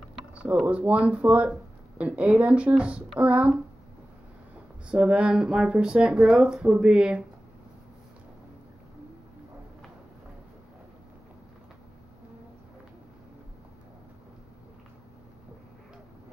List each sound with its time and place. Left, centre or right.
0.3 s speech: centre
4.8 s speech: centre